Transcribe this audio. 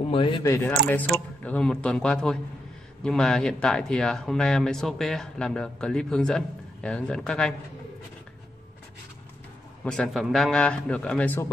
Cũng mới về đến Ambe Shop được hơn một tuần qua thôi. Nhưng mà hiện tại thì hôm nay Ambe Shop làm được clip hướng dẫn để hướng dẫn các anh một sản phẩm đang được Ambe Shop.